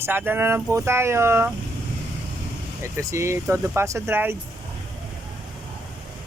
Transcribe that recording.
Sada na lang po tayo. Ito si Todo Pasa Drive.